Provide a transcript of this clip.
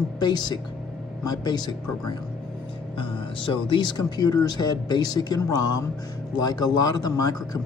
BASIC, my BASIC program. So these computers had BASIC and ROM, like a lot of the microcomputers.